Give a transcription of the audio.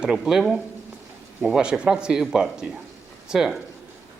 Впливу у вашій фракції і партії. Це